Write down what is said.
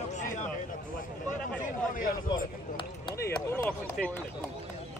No niin, ja tulokset sitten.